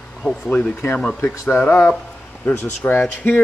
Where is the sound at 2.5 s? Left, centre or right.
Left.